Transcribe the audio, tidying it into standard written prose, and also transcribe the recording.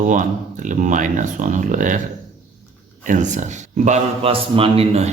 1, তাহলে -1 হলো এর অ্যান্সার। 12-র 5 মান নির্ণয়।